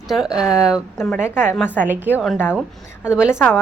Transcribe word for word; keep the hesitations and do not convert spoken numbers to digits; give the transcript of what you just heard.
നമ്മുടെ മസാലയ്ക്ക് ഉണ്ടാകും. അതുപോലെ സവാ.